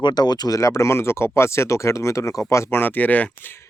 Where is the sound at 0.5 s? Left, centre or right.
Left.